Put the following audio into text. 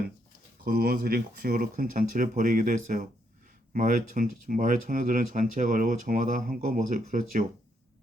거두어들인 곡식으로 큰 잔치를 벌이기도 했어요. 마을 처녀들은 잔치에 가려고 저마다 한껏 멋을 부렸지요.